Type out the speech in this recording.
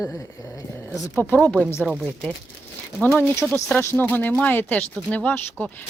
Попробуємо зробити. Воно нічого тут страшного немає, теж тут не важко.